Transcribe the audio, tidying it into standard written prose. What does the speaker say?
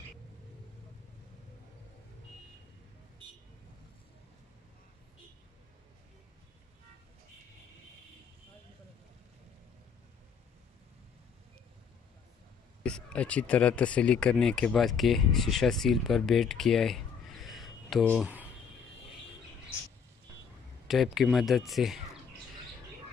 इस अच्छी तरह तसल्ली करने के बाद कि शीशा सील पर बैठ गया है तो टेप की मदद से।